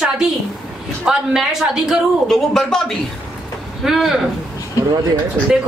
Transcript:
शादी, और मैं शादी करूं तो वो बर्बादी। बर्बादी है। देखो।